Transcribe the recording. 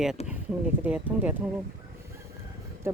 ด มื้อนี้ก็แดดทั้งแดดทั้งลม